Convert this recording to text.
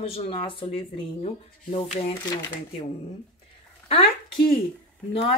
No nosso livrinho 90 e 91. Aqui nós